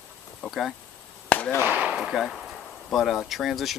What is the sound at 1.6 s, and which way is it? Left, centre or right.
Speech, right.